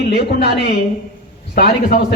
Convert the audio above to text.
లేకుండానే స్థానిక సంస్థలు.